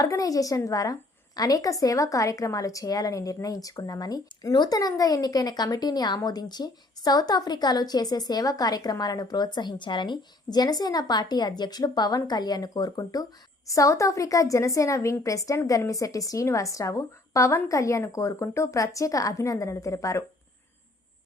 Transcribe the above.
Organisation ద్వారా అనేక సేవా కార్యక్రమాలు చేయాలని నిర్ణయించుకున్నామని, నూతనంగా ఎన్నికైన కమిటీని ఆమోదించి సౌత్ ఆఫ్రికాలో చేసే సేవా కార్యక్రమాలను ప్రోత్సహించాలని జనసేన పార్టీ అధ్యక్షులు పవన్ కళ్యాణ్ కోరుకుంటూ South Africa Janasena wing president Ganimisetti Srinivasarao Pawan Kalyan కోరుకుంటూ ప్రత్యేక అభినందనలు తెలిపారు.